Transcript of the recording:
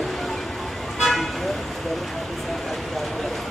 Video dari Hafiz.